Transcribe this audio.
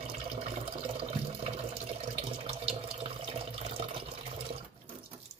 (no speech)